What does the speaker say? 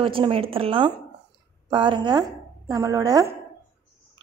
வச்சு நம்ம எடுத்துடலாம். பாருங்கள், நம்மளோட.